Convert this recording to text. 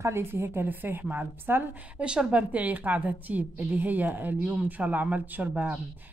خلي في هيك الفاح مع البصل. الشوربة نتاعي قاعدة تطيب، اللي هي اليوم ان شاء الله عملت شوربة.